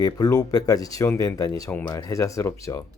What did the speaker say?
블로우백까지 지원된다니 정말 혜자스럽죠.